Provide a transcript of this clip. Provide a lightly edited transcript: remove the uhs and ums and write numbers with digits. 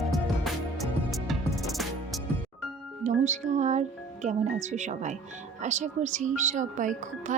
নমস্কার, কেমন আছো সবাই? আশা করছি সবাই খুব ভালো।